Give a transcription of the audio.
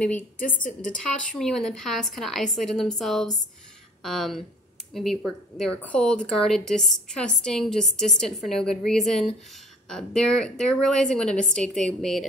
Maybe distant, detached from you in the past, kind of isolated themselves. Maybe they were cold, guarded, distrusting, just distant for no good reason. They're realizing what a mistake they made.